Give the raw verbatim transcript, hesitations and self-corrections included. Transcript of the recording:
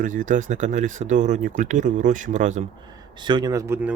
Друзі, вітаю вас на каналі Садово-городньої культури «Вирощуємо разом». Сьогодні у нас буде.